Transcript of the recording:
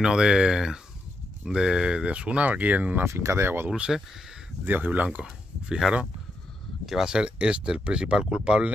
De Osuna, aquí en una finca de agua dulce de ojiblanco. Fijaros que va a ser este el principal culpable.